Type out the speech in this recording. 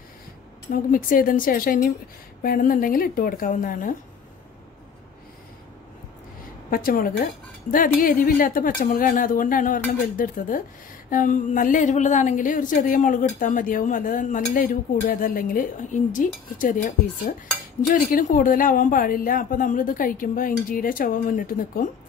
നമുക്ക് മിക്സ് ചെയ്തതിന് ശേഷം ഇനി വേണമെന്നുണ്ടെങ്കിൽ ഇട്ട് കൊടുക്കാവുന്നതാണ്. പച്ചമുളക്, ഇത് അധികം എരിവില്ലാത്ത പച്ചമുളകാണ്, അതുകൊണ്ടാണ് ഒരെണ്ണം വലുതെടുത്തത്. നല്ല എരിവുള്ളതാണെങ്കിൽ ഒരു ചെറിയ മുളക് എടുത്താൽ മതിയാവും. അത് നല്ല എരിവ് കൂടുക, അതല്ലെങ്കിൽ ഇഞ്ചി ചെറിയ പീസ്. ഇഞ്ചി ഒരിക്കലും കൂടുതലാവാൻ പാടില്ല. അപ്പോൾ നമ്മളിത് കഴിക്കുമ്പോൾ ഇഞ്ചിയുടെ ചുവ മുന്നിട്ട് നിൽക്കും.